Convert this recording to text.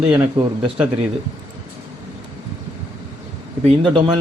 எனக்கு ஒரு பெஸ்ட்டாக தெரியுது. இப்போ இந்த டொமைனில்.